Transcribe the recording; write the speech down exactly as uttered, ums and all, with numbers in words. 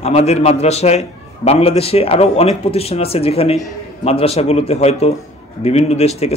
আমাদের মাদ্রাসায় বাংলাদেশে আরও অনেক প্রতিষ্ঠান আছে যেখানে মাদ্রাসাগুলোতে হয়তো বিভিন্ন দেশ থেকে।